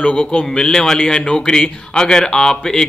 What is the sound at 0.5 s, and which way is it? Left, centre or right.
A man's voice, centre.